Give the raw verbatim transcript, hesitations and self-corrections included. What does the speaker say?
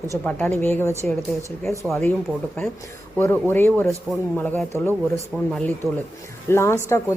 கொஞ்சம் பட்டாணி வேக வச்சு எடுத்து வச்சுருக்கேன். ஸோ அதையும் போட்டுப்பேன். ஒரு ஒரே ஒரு ஸ்பூன் மிளகாத்தூள், ஒரு ஸ்பூன் மல்லித்தூள். லாஸ்ட்டாக கொதி.